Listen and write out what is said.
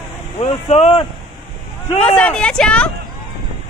Wilson， Wilson，你的球。